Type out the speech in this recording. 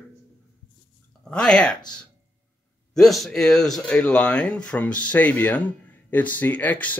Hi-hats. This is a line from Sabian. It's the